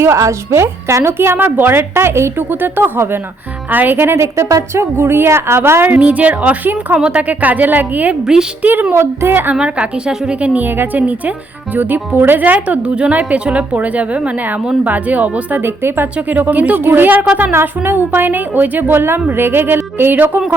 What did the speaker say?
আসবে, কেন কি আমার বরেরটা এইটুকুতে তো হবে না। আর এখানে দেখতে পাচ্ছ গুড়িয়া আবার নিজের অসীম ক্ষমতাকে কাজে লাগিয়ে বৃষ্টির মধ্যে আমার কাকি শাশুড়িকে নিয়ে গেছে নিচে। যদি পড়ে যায় তো দুজনাই পেছনে পড়ে যাবে, মানে এমন বাজে অবস্থা, দেখতেই পাচ্ছ কিরকম। কিন্তু গুড়িয়ার কথা না শুনে উপায় নেই, ওই যে বললাম রেগে গেলে এইরকম।